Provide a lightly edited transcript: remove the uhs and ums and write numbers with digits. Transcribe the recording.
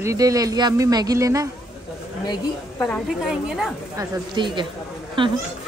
Day ले लिया। अम्मी मैगी लेना है? मैगी पराठे खाएंगे ना। अच्छा ठीक है।